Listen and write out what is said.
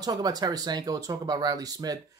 Talk about Tarasenko, talk about Reilly Smith.